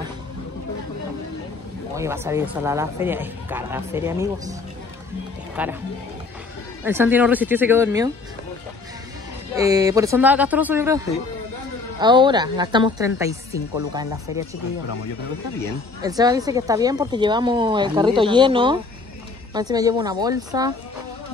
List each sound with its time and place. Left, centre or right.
2.0 s speech: centre
5.6 s speech: centre
6.8 s speech: centre
9.6 s speech: centre
16.0 s speech: centre